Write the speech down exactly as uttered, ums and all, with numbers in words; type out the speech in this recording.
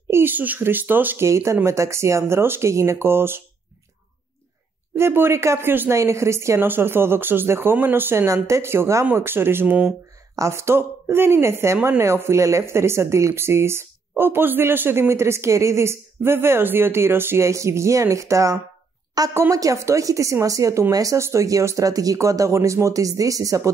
Ιησούς Χριστός και ήταν μεταξύ ανδρός και γυναικός. Δεν μπορεί κάποιος να είναι χριστιανός ορθόδοξος δεχόμενος έναν τέτοιο γάμο εξ ορισμού. Αυτό δεν είναι θέμα νεοφιλελεύθερης αντίληψης. Όπως δήλωσε ο Δημήτρης Καιρίδης, βεβαίως διότι η Ρωσία έχει βγει ανοιχτά. Ακόμα και αυτό έχει τη σημασία του μέσα στο γεωστρατηγικό ανταγωνισμό της Δύσης από